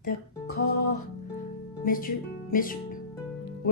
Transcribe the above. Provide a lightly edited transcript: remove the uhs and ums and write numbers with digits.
The call Mr.